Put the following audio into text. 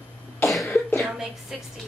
Now make 60.